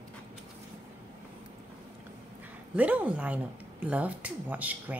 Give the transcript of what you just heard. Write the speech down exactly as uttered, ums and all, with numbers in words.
Little Lionel loved to watch Granny.